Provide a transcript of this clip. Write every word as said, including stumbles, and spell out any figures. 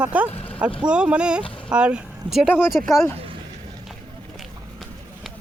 ফাঁকা আর পুরো মানে, আর যেটা হয়েছে কাল।